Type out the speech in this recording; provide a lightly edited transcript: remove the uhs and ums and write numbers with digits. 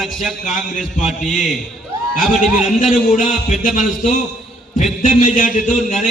లక్ష Congress party. కాబట్టి మీరందరూ కూడా పెద్ద మనసుతో పెద్ద మెజార్టీతో.